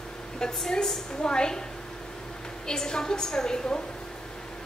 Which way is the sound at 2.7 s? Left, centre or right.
Centre.